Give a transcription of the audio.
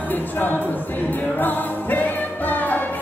Your troubles in your own. Get back.